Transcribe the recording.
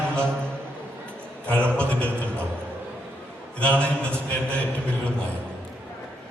കഴമ്പ് അതിന്റെ അകത്തുണ്ടാവും. ഇതാണ് ഇന്നസെന്റേട്ടന്റെ ഏറ്റവും വലിയൊരു നയം.